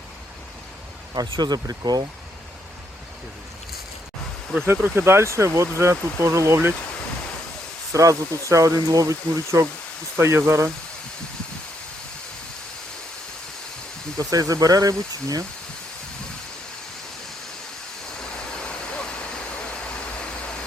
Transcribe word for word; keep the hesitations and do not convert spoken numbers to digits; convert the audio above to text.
А що за прикол? Пройшли трохи далі, от вже тут теж ловлять. Сразу тут ще один ловить мужичок, стає зараз. Ну, то цей забере рибу чи ні?